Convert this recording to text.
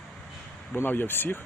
Вона є всіх.